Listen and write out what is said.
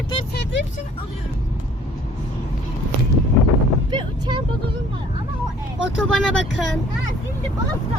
Sevdiğim için alıyorum. Bir uçan balonum var ama o ev. Otobana bakın. Ha, şimdi balık.